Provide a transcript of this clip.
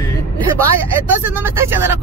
Vaya, entonces no me está echando la